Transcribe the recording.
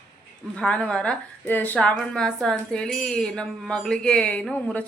ಭಾನುವಾರ ಶ್ರಾವಣ ಮಾಸ ಅಂಥೇಳಿ ನಮ್ಮ ಮಗಳಿಗೆ ಏನು.